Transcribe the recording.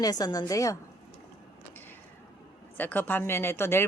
했었는데요. 자, 그 반면에 또 내일.